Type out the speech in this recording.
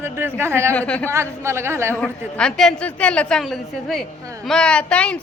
Dress घालायला लागलो, ते माझंच मला घालायला आवडते. आणि त्यांचंच त्यांना चांगलं दिसत होय. मग ताईं.